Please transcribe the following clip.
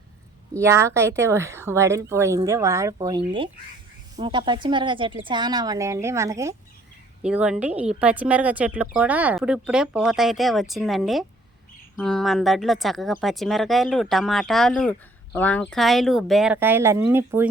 ఈ ఆకు అయితే వడిలిపోయింది, వాడిపోయింది. ఇంకా పచ్చిమిరపకాయ చెట్లు చాలా ఉన్నాయండి మనకి. ఇదిగోండి ఈ పచ్చిమిరపకాయ చెట్లు కూడా ఇప్పుడిప్పుడే పూత అయితే వచ్చిందండి. మన దొడ్లో చక్కగా పచ్చిమిరకాయలు, టమాటాలు, వంకాయలు, బీరకాయలు అన్నీ.